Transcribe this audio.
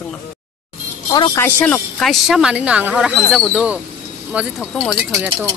Oro kaisa no, kaisa manwi no ang oro hamjago do. Moji thok thung, moji thokya thung.